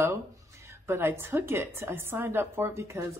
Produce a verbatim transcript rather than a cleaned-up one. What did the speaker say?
But I took it. I signed up for it because